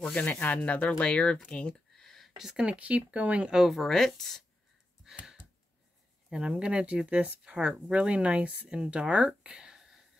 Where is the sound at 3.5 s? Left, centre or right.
Centre.